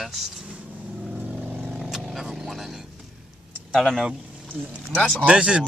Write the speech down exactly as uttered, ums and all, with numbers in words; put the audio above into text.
Best. I haven't won any. I don't know. That's awful. This is.